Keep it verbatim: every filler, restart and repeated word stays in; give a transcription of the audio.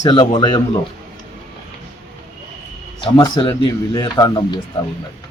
సమస్యల వలయంలో సమస్యలన్నీ విలయతాండం చేస్తూ ఉన్నాయి.